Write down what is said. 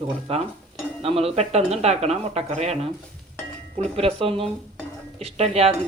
കൊടുക്കാം. നമ്മൾ പെട്ടെന്ന് ഉണ്ടാക്കണ മുട്ടക്കറിയാണ്. പുളിപ്പ് രസമൊന്നും ഇഷ്ടമില്ല.